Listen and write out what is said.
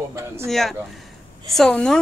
Yeah. So